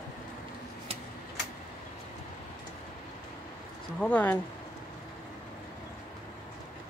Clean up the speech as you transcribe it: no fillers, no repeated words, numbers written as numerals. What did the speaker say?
So hold on.